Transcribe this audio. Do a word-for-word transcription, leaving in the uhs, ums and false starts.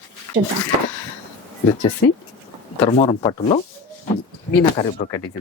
చూద్దాం. ఇది వచ్చేసి ధర్మవరం పట్టులో మీనాకారి బ్రొకెట్ డిజైన్.